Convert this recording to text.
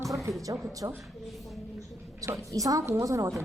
프로필이죠, 그쵸? 저 이상한 공허소녀가.